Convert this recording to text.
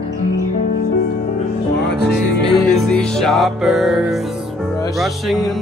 Watching busy shoppers rushing.